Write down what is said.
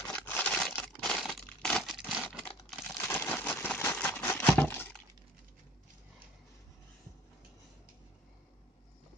(no speech)